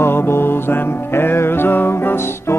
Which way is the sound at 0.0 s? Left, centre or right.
Left.